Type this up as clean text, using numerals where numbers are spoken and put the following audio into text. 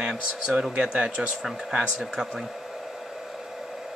Amps, so it'll get that just from capacitive coupling.